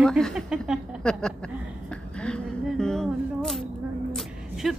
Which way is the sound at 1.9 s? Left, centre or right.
Centre.